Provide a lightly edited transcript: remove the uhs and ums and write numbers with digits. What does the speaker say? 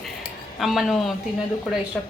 ಅಮ್ಮನೂ ತಿನ್ನೋದು ಕೂಡ ಇಷ್ಟ.